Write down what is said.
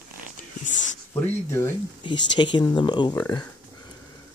What are you doing? He's taking them over.